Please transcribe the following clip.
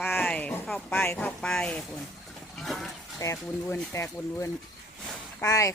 ไป เข้าไปเข้าไปคุณ แตกวุ่นวุ่นแตกวุ่นวุ่น ไป